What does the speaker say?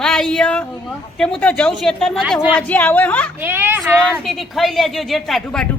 આઈ તે હું તો જઉં ખેતરમાં, તે હોજે આવે હો. એ હા. શાંતિથી ખાઈ લેજો જે ટાઢું બાઢું.